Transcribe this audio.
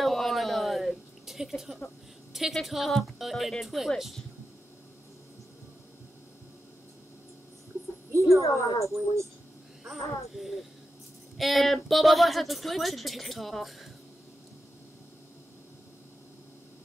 On TikTok and Twitch. You know I have Twitch. I have it. And Bubba has a Twitch and TikTok.